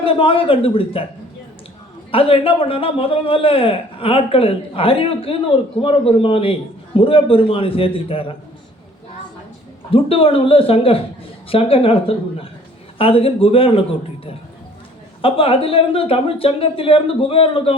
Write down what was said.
சங்கமாக கண்டுபிடித்தார். அது என்ன பண்ணார்னா, முதல்ல முதல்ல ஆட்கள் அறிவுக்குன்னு ஒரு குமரபெருமானை முருகப்பெருமானை சேர்த்துக்கிட்டாராம். துட்டு வேணும்ல சங்கம் நடத்தணும்னா அதுக்குன்னு குபேரனை கூப்பிட்டுக்கிட்டார். அப்போ அதிலிருந்து தமிழ் சங்கத்திலேருந்து குபேரனுக்கு.